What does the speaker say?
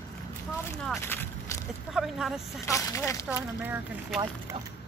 Probably not. It's probably not a Southwest or an American flight though.